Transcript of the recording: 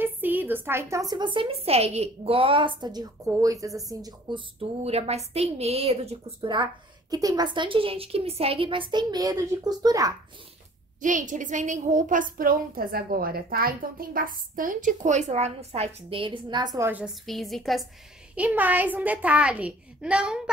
Tecidos, tá? Então, se você me segue, gosta de coisas assim, de costura, mas tem medo de costurar, que tem bastante gente que me segue, mas tem medo de costurar. Gente, eles vendem roupas prontas agora, tá? Então, tem bastante coisa lá no site deles, nas lojas físicas. E mais um detalhe, não